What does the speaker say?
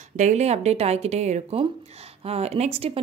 Daily update ஆகிக்கிட்டே இருக்கும். Next இப்போ.